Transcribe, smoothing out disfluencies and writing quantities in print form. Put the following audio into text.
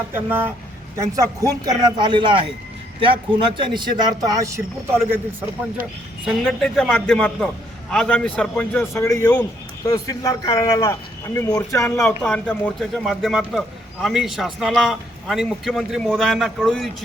त्यांना त्यांचा खून करण्यात आलेला आहे. त्या खुनाच्या निषेधार्थ आज शिरपूर तालुक्यातील सरपंच संघटनेच्या माध्यमातून आज आम्ही सरपंच सगळे येऊन तहसीलदार कार्यालयाला आम्ही मोर्चा आणला होता आणि त्या मोर्चाच्या माध्यमातून आम्ही शासनाला आणि मुख्यमंत्री महोदयांना कळवू इच्छितो.